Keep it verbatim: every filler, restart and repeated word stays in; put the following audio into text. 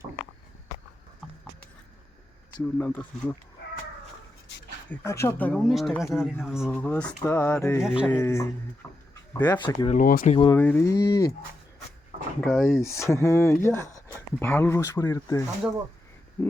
চোর নামতাছে গো। এক সপ্তাহে উনিশ টাকা স্যালারি নেওয়া। অবস্থা রে, ব্যবসা কি লস নাকি বলো রে গাইস? ইয়া, ভালো রোজ পরে এরতে। যাবো।